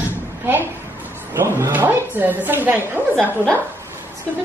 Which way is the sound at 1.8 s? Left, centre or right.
Right.